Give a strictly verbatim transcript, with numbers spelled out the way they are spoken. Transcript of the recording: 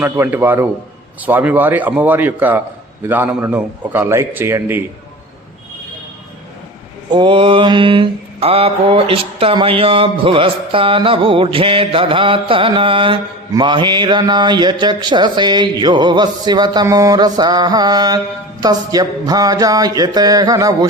ఉన్నటువంటి వారు స్వామివారి అమ్మవారి యొక్క విధానములను ఒక లైక్ చేయండి. ఓం ఆపో ఇష్టమయో భువస్థానవూర్ధ్వే దధాతన మహిరణాయ చక్షసే యో వః శివతమో రసాః తస్య భాజాయతే హన.